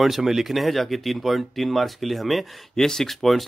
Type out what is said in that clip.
Points हमें लिखने हैं, जाके 3.3 मार्क्स के लिए हमें ये 6 पॉइंट्स।